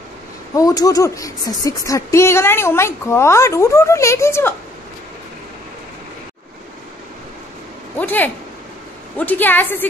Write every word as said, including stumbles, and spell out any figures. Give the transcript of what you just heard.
ହଉ, ଉଠ ଉଠ ଉଠ, ସିକ୍ସ ଥାର୍ଟି ହେଇଗଲାଣି। ଓ ମାଇ ଗଡ୍, ଉଠ ଉଠ, ଲେଟ୍ ହେଇଯିବ। ଉଠେ, ଉଠିକି ଆସେ।